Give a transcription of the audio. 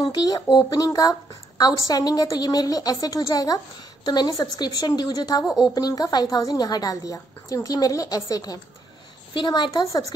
क्योंकि ये ओपनिंग का आउटस्टैंडिंग है तो ये मेरे लिए एसेट हो जाएगा, तो मैंने सब्सक्रिप्शन ड्यू जो था वो ओपनिंग का 5,000 यहाँ डाल दिया क्योंकि मेरे लिए एसेट है। फिर हमारे था।